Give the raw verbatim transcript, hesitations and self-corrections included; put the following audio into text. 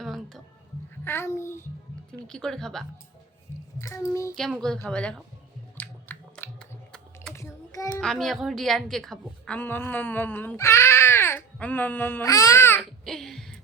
মাংস। আমি। তুমি কি করে খাবা? আমি। কেমন করে খাবা দেখো। আমি এখন রিয়ানকে খাবো। আম্মা আম্মা আম্মা আম্মা আম্মা আম্মা আম্মা।